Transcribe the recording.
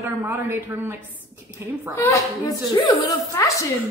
Our modern day turtlenecks came from. That's true, a little fashion.